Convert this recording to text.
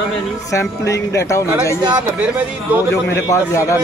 Sampling data होना चाहिए, वो जो मेरे पास ज़्यादा।